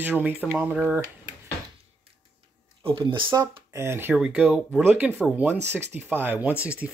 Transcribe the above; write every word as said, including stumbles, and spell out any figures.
Digital meat thermometer. Open this up, and here we go. We're looking for one sixty-five. one sixty-five.